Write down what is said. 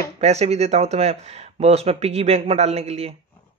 पैसे भी देता हूँ तुम्हें वो उसमें पिगी बैंक में डालने के लिए।